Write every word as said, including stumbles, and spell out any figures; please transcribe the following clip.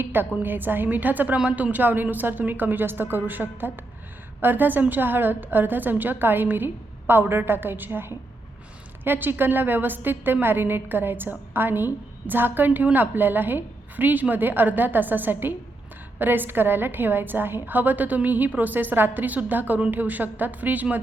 मीठ टाकून घ्यायचं आहे. मिठाचं प्रमाण तुमच्या आवडीनुसार तुम्ही कमी जास्त करू शकतात. अर्धा चमचा हळद, अर्धा चमचा काळी मिरी पावडर टाकायची आहे. या चिकनला व्यवस्थित ते मॅरिनेट करायचं आणि झाकण ठेवून आपल्याला हे फ्रीजमध्ये अर्ध्या तासासाठी रेस्ट करायला ठेवायचं आहे. हवं तर तुम्ही ही प्रोसेस रात्रीसुद्धा करून ठेवू शकतात फ्रीजमध्ये.